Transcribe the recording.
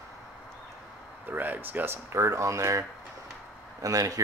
The rag's got some dirt on there. And then here.